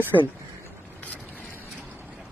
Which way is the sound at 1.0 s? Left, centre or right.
Left.